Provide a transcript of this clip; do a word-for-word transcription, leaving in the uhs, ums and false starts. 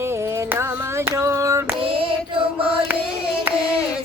નમજો. મીઠું બોલીને.